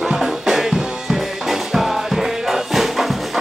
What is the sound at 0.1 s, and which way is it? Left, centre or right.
Music, centre.